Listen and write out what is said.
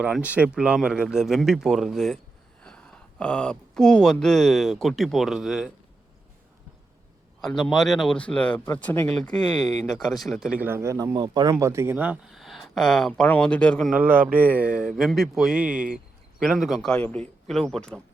ஒரு அன்ஷேப் இல்லாமல் இருக்கிறது, வெம்பி போடுறது, பூ வந்து கொட்டி போடுறது, அந்த மாதிரியான ஒரு சில பிரச்சனைகளுக்கு இந்த கரைசலை தெளிக்கலாங்க. நம்ம பழம் பார்த்திங்கன்னா பழம் வந்துகிட்டே இருக்கும், நல்லா அப்படியே வெம்பி போய் பிளந்துக்கும், காய் அப்படி பிளவுபட்டுடும்.